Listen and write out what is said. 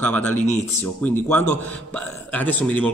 Dall'inizio, quindi quando adesso mi rivolgo.